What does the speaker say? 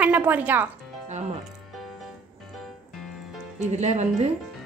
பண்ண போறியா? ஆமாம், இதில் வந்து.